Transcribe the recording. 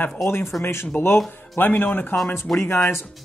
Have all the information below. Let me know in the comments, what do you guys